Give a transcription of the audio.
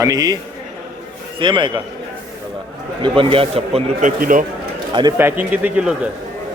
आणि ही सेम आहे का? बघा, कुठली पण घ्या, 56 रुपये किलो. आणि पॅकिंग किती किलोचं आहे?